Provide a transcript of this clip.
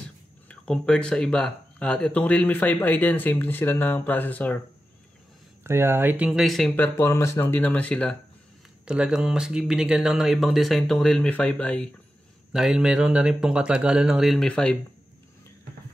Compared sa iba. At itong Realme 5i din, same din sila ng processor. Kaya I think guys, same performance lang din naman sila. Talagang mas binigyan lang ng ibang design tong Realme 5i. Dahil meron na rin pong katagalan ng Realme 5.